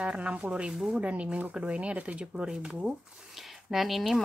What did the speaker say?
60.000, dan di minggu kedua ini ada 70.000. Dan ini